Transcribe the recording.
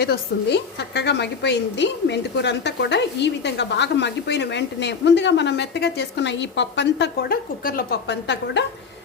వస్తుంది. చక్కగా మగ్గిపోయింది మెంతికూర అంతా కూడా. ఈ విధంగా బాగా మగ్గిపోయిన వెంటనే ముందుగా మనం మెత్తగా చేసుకున్న ఈ పప్పు అంతా కూడా, కుక్కర్లో పప్పు అంతా కూడా